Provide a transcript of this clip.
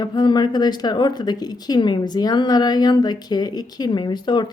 Yapalım arkadaşlar. Ortadaki iki ilmeğimizi yanlara, yandaki iki ilmeğimizi de ortaya.